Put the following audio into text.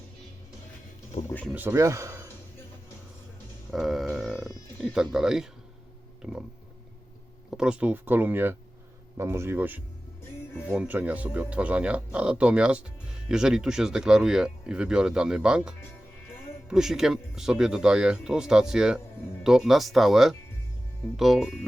Podgłośnimy sobie. I tak dalej. Tu mam po prostu w kolumnie mam możliwość włączenia sobie odtwarzania, a natomiast jeżeli tu się zdeklaruję i wybiorę dany bank, plusikiem sobie dodaję tą stację na stałe do